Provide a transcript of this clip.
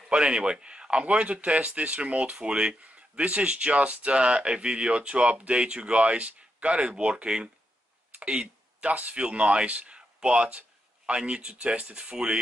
But anyway, I'm going to test this remote fully. This is just a video to update you guys. Got it working. It does feel nice, but I need to test it fully.